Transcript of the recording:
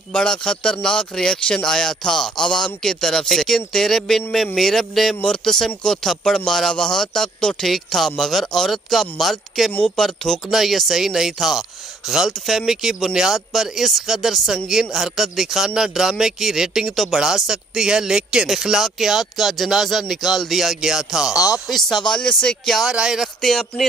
बड़ा खतरनाक रिएक्शन आया था आवाम की तरफ से। लेकिन तेरे बिन में मीरब ने मुर्तसिम को थप्पड़ मारा, वहां तक तो ठीक था, मगर औरत का मर्द के मुंह पर थूकना ये सही नहीं था। गलत फहमी की बुनियाद पर इस कदर संगीन हरकत दिखाना ड्रामे की रेटिंग तो बढ़ा सकती है, लेकिन अखलाकियात का जनाजा निकाल दिया गया था। आप इस हवाले से क्या राय रखते हैं? अपनी।